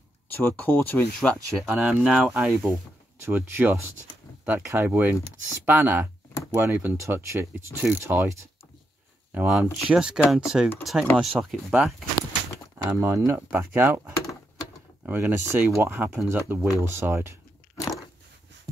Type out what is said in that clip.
to a 1/4 inch ratchet, and I am now able to adjust that cable in. Spanner won't even touch it, it's too tight. Now I'm just going to take my socket back and my nut back out, and we're going to see what happens at the wheel side.